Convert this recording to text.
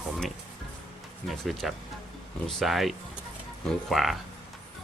ผมนี่คือจับ หูซ้าย หูขวา